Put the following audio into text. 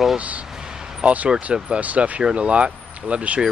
All sorts of stuff here in the lot. I'd love to show you.